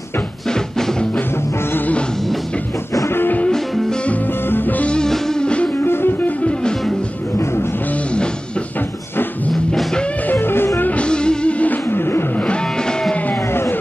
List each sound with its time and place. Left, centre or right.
0.5 s music: centre
3.1 s music: left
3.4 s music: centre
4.5 s music: left
4.8 s music: centre
5.1 s music: centre
5.4 s music: left
5.8 s music: left
10.2 s music: left
11.0 s music: centre
11.9 s music: left
13.5 s music: left